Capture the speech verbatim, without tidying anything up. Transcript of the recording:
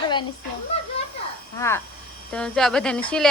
કરવાની છે. હા, તો જો આ બધાને સિલાઈ.